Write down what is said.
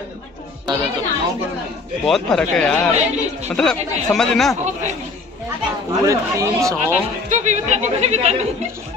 बहुत फर्क है यार, मतलब समझ ना। पूरे 300।